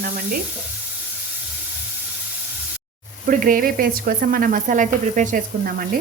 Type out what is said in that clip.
ఇప్పుడు gravy paste కోసం మన మసాలా అయితే ప్రిపేర్ చేసుకుందామండి.